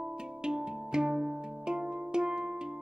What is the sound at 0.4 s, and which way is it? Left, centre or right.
Music, centre.